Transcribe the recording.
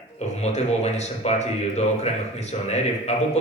Вмотивовані симпатією до окремих місіонерів або